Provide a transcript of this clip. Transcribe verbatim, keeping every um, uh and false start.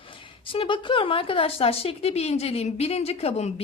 Şimdi bakıyorum arkadaşlar, şekli bir inceleyeyim. Birinci kabım.